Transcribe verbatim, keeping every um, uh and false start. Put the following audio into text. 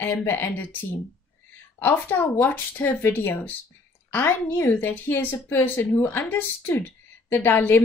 Amber and her team. After I watched her videos, I knew that here's a person who understood the dilemma.